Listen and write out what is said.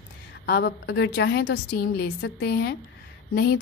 आप अगर चाहें तो स्टीम ले सकते हैं, नहीं।